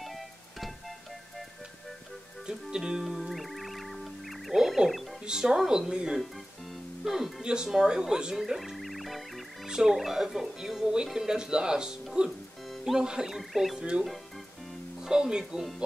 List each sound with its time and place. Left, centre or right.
0.0 s music: centre
2.4 s music: centre
5.2 s speech: centre
7.1 s speech: centre
8.4 s music: centre
9.7 s speech: centre
12.7 s music: centre
13.0 s speech: centre
13.3 s speech: centre
13.7 s speech: centre